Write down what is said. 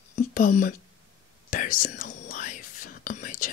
about my personal life on my channel.